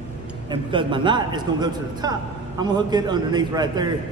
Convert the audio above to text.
And because my knot is gonna go to the top, I'm gonna hook it underneath right there.